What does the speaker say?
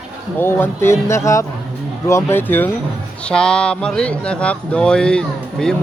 โอวัลตินนะครับ รวมไปถึงชามะลินะครับ โดยฝี